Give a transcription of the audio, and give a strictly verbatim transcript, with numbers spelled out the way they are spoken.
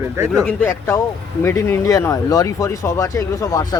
এগুলো কিন্তু একটাও মেড ইন ইন্ডিয়া নয়, লরি ফরি সব আছে, এগুলো সব।